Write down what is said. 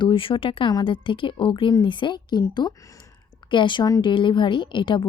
200 টাকা আমাদের থেকে অগ্রিম নিছে, কিন্তু cash on delivery এটা।